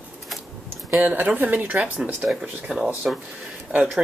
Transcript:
And I don't have many traps in this deck, which is kind of awesome.